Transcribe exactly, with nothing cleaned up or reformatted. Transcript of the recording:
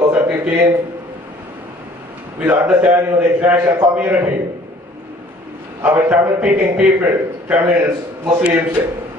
Thousand fifteen, with the understanding of the international community, our Tamil speaking people, Tamils, Muslims,